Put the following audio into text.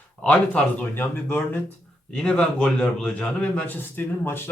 Aynı tarzda oynayan bir Burnley. Yine ben goller bulacağını ve Manchester City'nin maçı